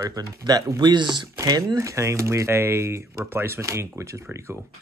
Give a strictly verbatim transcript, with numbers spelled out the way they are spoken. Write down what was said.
Open. That Whiz pen came with a replacement ink, which is pretty cool.